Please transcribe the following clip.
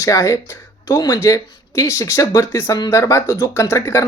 आहे तो म्हणजे की शिक्षक भरती संदर्भात जो कंत्राटीकरण.